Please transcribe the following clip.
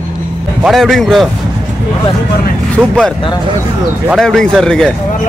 படம் எப்படிங்க bro? Super. படம் எப்படிங்க சார் இருக்கு?